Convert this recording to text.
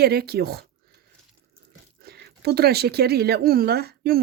Gerek yok. Pudra şekeri ile unla yumurta.